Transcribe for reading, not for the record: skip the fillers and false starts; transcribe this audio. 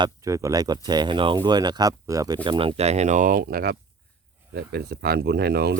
ช่วยกดไลค์กดแชร์ให้น้องด้วยนะครับเพื่อเป็นกำลังใจให้น้องนะครับ และเป็นสะพานบุญให้น้อง